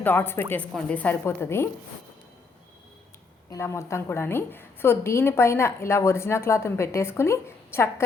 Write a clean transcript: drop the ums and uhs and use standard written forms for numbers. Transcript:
Dots పెట్టేసుకోండి, సరిపోతుంది ఇలా మొత్తం కూడాని. సో దీనిపైన ఇలా ఒరిజినల్ క్లాత్ని పెట్టేసుకుని చక్కగా.